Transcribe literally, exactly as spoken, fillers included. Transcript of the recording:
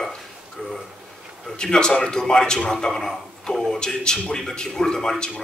그 김약산을 더 많이 지원한다거나 또 제 친분이 있는 김구를 더 많이 지원.